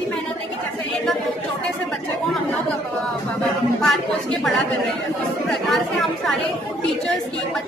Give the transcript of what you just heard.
मेहनत है कि जैसे एक छोटे से बच्चे को हम लोग पाल पोस के बड़ा कर रहे हैं, उस प्रकार से हम सारे टीचर्स की।